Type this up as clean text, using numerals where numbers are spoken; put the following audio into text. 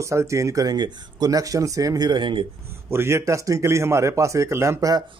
Cell change करेंगे, connection same ही रहेंगे। और ये टेस्टिंग के लिए हमारे पास एक लैंप है।